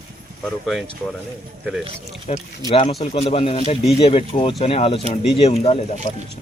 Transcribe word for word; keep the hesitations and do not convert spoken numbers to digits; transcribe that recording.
వారు ఉపయోగించుకోవాలని తెలియజేస్తున్నారు. గ్రామస్తులు కొంతమంది ఏంటంటే డీజే పెట్టుకోవచ్చు అనే ఆలోచన. డీజే ఉందా లేదా పర్మిషన్?